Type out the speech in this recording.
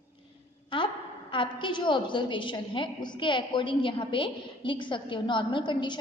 आप आपके जो ऑब्जर्वेशन है उसके अकॉर्डिंग यहाँ पे लिख सकते हो। Normal condition.